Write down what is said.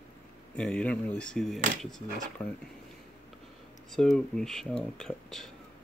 Yeah, you don't really see the edges of this part. So we shall cut.